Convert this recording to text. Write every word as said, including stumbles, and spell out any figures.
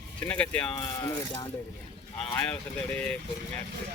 சின்ன கத்தி. சின்ன கத்தி ஆண்டு இருக்கு. அவன் வாங்க சொல்லி அப்படியே பொறுமையாக.